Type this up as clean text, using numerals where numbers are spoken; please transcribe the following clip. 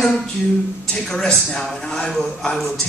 Don't you take a rest now, and I will.